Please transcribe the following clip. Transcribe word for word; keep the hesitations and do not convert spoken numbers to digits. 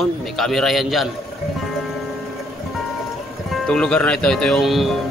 May camera yan dyan. Itong lugar na ito, ito yung